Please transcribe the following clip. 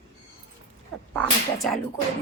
পাম্পটা চালু করে।